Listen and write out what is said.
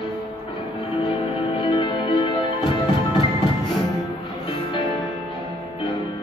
(no speech)